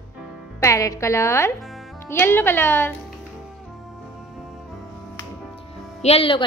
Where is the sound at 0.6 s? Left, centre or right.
Centre.